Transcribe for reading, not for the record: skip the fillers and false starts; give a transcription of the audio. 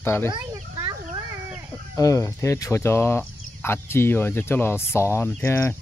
Ta đi. Thế chúa cho á chi rồi cho là sòn thế.